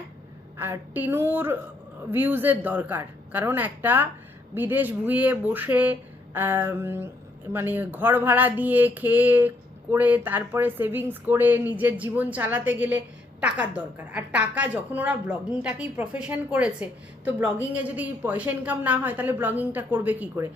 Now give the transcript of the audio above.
আর টিনুর ভিউজের দরকার, কারণ একটা বিদেশ ভুঁইয়ে বসে মানে ঘর ভাড়া দিয়ে খেয়ে করে তারপরে সেভিংস করে নিজের জীবন চালাতে গেলে টাকার দরকার। আর টাকা যখন ওরা ব্লগিংটাকেই প্রফেশন করেছে, তো ব্লগিংয়ে যদি পয়সা ইনকাম না হয় তাহলে ব্লগিংটা করবে কি করে?